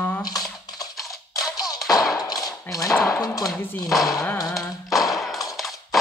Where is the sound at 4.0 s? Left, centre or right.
Left.